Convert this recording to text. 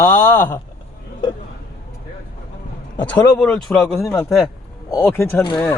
전화번호를 주라고 손님한테. 괜찮네.